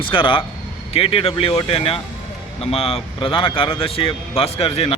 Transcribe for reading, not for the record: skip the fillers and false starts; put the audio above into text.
ನಮಸ್ಕಾರ. KTWOTನ ನಮ್ಮ ಪ್ರಧಾನ ಕಾರ್ಯದರ್ಶಿ ಭಾಸ್ಕರ್ ಜಿ.